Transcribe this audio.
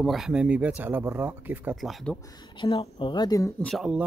راه حمامي بات على برا كيف كتلاحظوا. حنا غادي ان شاء الله.